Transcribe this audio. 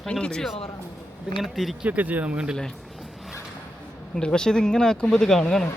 ഇതിങ്ങനെ തിരിക്കുകയൊക്കെ ചെയ്യാം നമുക്ക്, കണ്ടില്ലേ? കണ്ടില്ലേ? പക്ഷേ ഇതിങ്ങനെ ആക്കുമ്പോൾ ഇത് കാണും. കാണും.